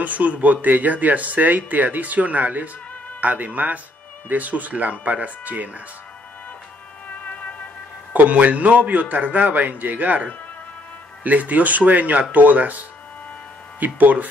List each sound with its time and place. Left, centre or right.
0.0 s speech: right
7.2 s music: left
8.1 s speech: right
11.2 s speech: right
13.7 s speech: right